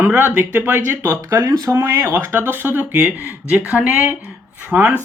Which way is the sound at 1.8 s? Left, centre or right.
Right.